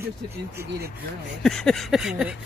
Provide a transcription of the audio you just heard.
Just an investigative journalist.